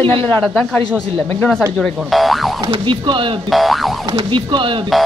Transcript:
நல்ல நாடை தான் கறி சோஸ் இல்லை, மெக்டொனால்ட்ஸ் அடிச்சு உடைக்கணும். We've got a.